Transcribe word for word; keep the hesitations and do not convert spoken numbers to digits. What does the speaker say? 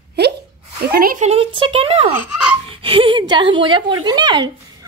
এই এখানেই ফেলে দিচ্ছে কেন? যা মোজা পরবি না আর।